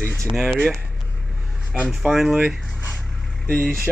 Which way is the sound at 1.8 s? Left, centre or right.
Centre.